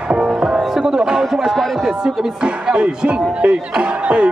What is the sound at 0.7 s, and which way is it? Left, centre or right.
Speech, centre.